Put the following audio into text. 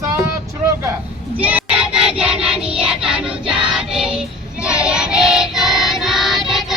ಸಾತ್ ಶುರು. ಜಗತ ಜನನಿಯ ತನುಜಾತೆ, ಜಯ ಹೇ ಕರ್ನಾಟಕ.